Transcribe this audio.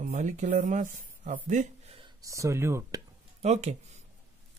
Molecular mass of the solute. Okay.